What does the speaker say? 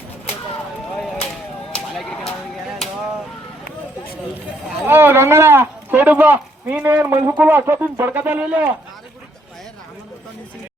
ಓ ಗಂಗಣ, side ಬಾ. ನೀನೇನ್ ಮನ್ಸುಕುಲು ಅಷ್ಟೊತ್ತಿನ ಬಡ್ಕದಲ್ಲ.